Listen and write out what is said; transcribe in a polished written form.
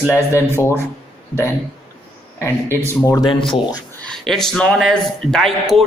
Less than 4 then, and it's more than 4. It's known as dicotyledonous.